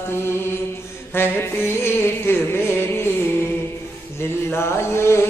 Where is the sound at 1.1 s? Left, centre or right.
Left.